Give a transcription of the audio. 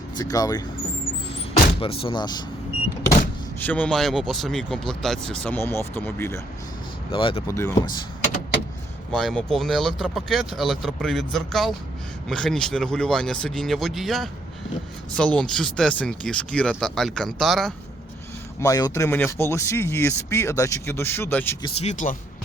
Цікавий персонаж. Що ми маємо по самій комплектації в самому автомобілі? Давайте подивимось. Маємо повний електропакет, електропривід дзеркал, механічне регулювання сидіння водія, салон чистесенький, шкіра та алькантара. Має утримання в полосі, ESP, датчики дощу, датчики світла.